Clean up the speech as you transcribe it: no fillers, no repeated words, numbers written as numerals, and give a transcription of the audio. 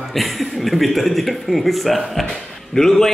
Lebih tajir pengusaha. Dulu gue